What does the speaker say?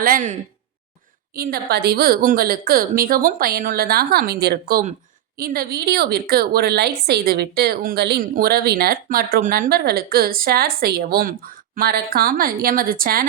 இந்த பதிவு உங்களுக்கு மிகவும் பயனுள்ளதாக அமைந்திருக்கும். இந்த வீடியோவிற்கு ஒரு லைக் செய்துவிட்டு உங்களின் உறவினர் மற்றும் நண்பர்களுக்கு ஷேர் செய்யவும். மறக்காமல் எமது சேனல்.